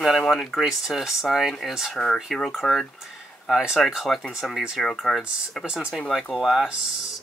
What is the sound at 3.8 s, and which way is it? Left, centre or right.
Speech, centre.